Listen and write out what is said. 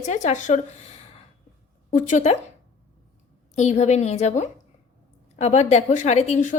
400-র উচ্চতা এইভাবে নিয়ে যাব। আবার দেখো 350।